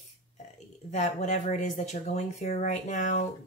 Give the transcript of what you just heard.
That whatever it is that you're going through right now,